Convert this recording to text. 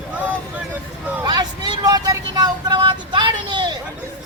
కాశ్మీర్లో జరిగిన ఉగ్రవాది దాడిని.